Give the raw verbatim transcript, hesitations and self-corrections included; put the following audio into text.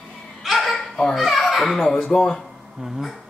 All right, let me know it's going. Mm-hmm.